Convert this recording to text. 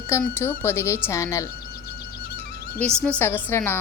Welcome to Podhigai channel. Vishnu Sahasranamam.